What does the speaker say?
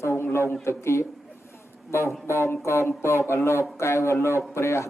ងលងតគៀបោសបំកមពកអលោកកែវអលោកព្រះ។